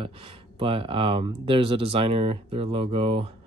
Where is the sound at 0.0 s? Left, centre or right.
Centre.